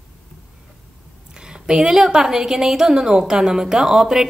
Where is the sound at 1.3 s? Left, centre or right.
Centre.